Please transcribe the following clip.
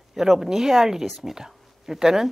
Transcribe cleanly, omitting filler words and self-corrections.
여러분이 해야 할 일이 있습니다. 일단은.